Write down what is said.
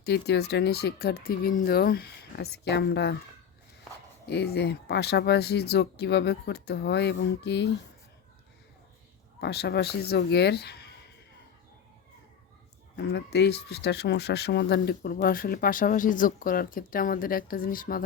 তৃতীয় শ্রেণীর শিক্ষার্থীবৃন্দ, আজকে আমরা এই যে পাশাপাশি যোগ কিভাবে করতে হয় এবং কি পাশাপাশি যোগের আমরা 23 পৃষ্ঠার সমস্যার সমাধানটি করব। আসলে পাশাপাশি যোগ করার ক্ষেত্রে আমাদের একটা জিনিস মাথায়